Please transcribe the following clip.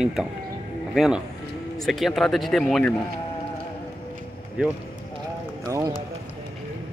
Então, tá vendo? Isso aqui é entrada de demônio, irmão. Entendeu? Então,